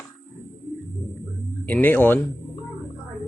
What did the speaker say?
Ini-on.